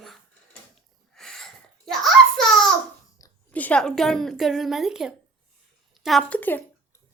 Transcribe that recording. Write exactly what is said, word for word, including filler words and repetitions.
Ya Asal. Bir şey gör, görülmedi ki. Ne yaptı ki?